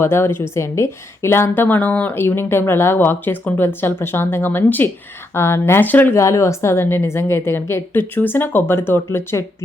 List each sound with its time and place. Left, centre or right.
0.0 s a woman's voice: left
6.1 s a woman's voice: left